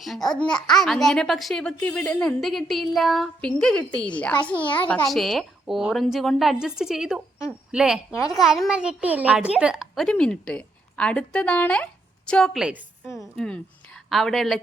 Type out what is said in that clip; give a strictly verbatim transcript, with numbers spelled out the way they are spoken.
ഒന്ന് ആ എന്താ? അങ്ങനെ പക്ഷെ ഇവക്ക് ഇവിടെ നിന്ന് എന്ത് കിട്ടിയില്ല? പിങ്ക് കിട്ടിയില്ല. പക്ഷെ ഞാൻ ഒരു കാര്യം പക്ഷേ ഓറഞ്ച് കൊണ്ട് അഡ്ജസ്റ്റ് ചെയ്തു അല്ലേ? ഞാൻ ഒരു കാര്യം പറഞ്ഞിട്ടില്ലേ? അടുത്ത, ഒരു മിനിറ്റ്, അടുത്തതാണ് ചോക്ലേറ്റ്സ്. ഉം. അവിടെയുള്ള.